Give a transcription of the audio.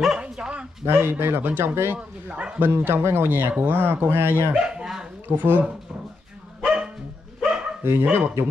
Đây là bên trong cái ngôi nhà của cô Hai nha, cô Phương. Thì những cái vật dụng.